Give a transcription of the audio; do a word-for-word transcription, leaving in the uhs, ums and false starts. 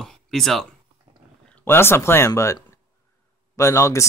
Peace out. Well, that's not plan, but, but in August.